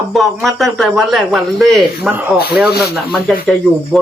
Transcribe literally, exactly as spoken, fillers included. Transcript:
บอกมาตั้งแต่วันแรกวันเลขมันออกแล้วนั่นน่ะ มันยังจะอยู่บน